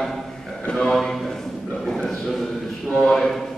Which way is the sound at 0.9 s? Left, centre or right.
Centre.